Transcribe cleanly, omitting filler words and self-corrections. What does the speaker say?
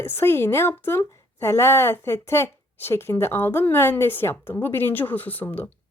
Sayıyı ne yaptım? Selâsete şeklinde aldım. Müennes yaptım. Bu birinci hususumdu.